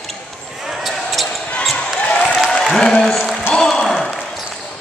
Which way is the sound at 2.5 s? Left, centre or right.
Centre.